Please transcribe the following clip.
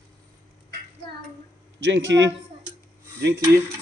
Dzięki. Dzięki.